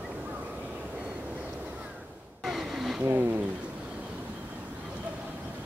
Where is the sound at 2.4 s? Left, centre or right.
Centre.